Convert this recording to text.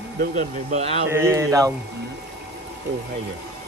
Đâu cần phải bờ ao. Đồng. Ồ, hay nhỉ.